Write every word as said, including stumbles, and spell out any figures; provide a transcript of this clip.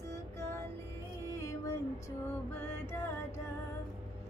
Sekali mencuba dadah.